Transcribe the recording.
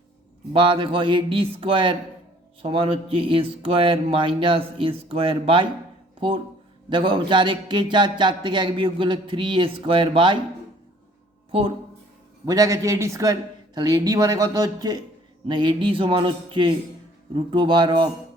বা দেখো, এডি স্কোয়ার সমান হচ্ছে a square minus a square by four। দেখো, চার এককে চার, চার থেকে এক বিয়োগ করলে three a square by four। বোঝা গেছে এডি স্কোয়ার। তাহলে এডি মানে কত হচ্ছে না, এডি সমান হচ্ছে root over of.